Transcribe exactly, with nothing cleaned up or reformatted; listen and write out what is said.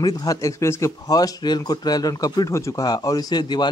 Amrit Bharat express के first rail को trial run complete हो चुका है और इसे दिवाली।